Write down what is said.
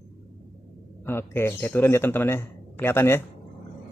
Oke, dia turun ya teman-teman ya. Kelihatan ya.